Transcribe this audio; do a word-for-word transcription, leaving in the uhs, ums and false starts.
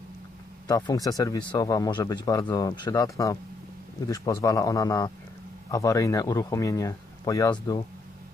Ta funkcja serwisowa może być bardzo przydatna, gdyż pozwala ona na awaryjne uruchomienie pojazdu.